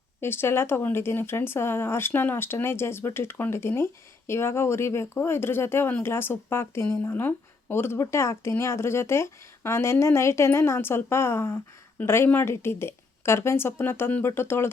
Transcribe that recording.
ಇಷ್ಟೆಲ್ಲ ತೊಗೊಂಡಿದ್ದೀನಿ ಫ್ರೆಂಡ್ಸ್. ಅರ್ಶಿನನೂ ಅಷ್ಟೇ ಜಜ್ಜಿಬಿಟ್ಟು ಇಟ್ಕೊಂಡಿದ್ದೀನಿ. ಇವಾಗ ಹುರಿಬೇಕು. ಇದ್ರ ಜೊತೆ ಒಂದು ಗ್ಲಾಸ್ ಉಪ್ಪು ಹಾಕ್ತೀನಿ ನಾನು, ಹುರಿದ್ಬಿಟ್ಟೆ ಹಾಕ್ತೀನಿ. ಅದ್ರ ಜೊತೆ ನಿನ್ನೆ ನೈಟೇ ನಾನು ಸ್ವಲ್ಪ ಡ್ರೈ ಮಾಡಿಟ್ಟಿದ್ದೆ. ಕರ್ಬೇವಿನ ಸೊಪ್ಪನ್ನ ತಂದುಬಿಟ್ಟು ತೊಳೆದು.